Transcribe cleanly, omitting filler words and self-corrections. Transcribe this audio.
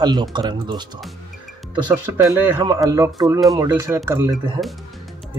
Unlock करेंगे दोस्तों। तो सबसे पहले हम अनलॉक टूल में मॉडल सेलेक्ट कर लेते हैं।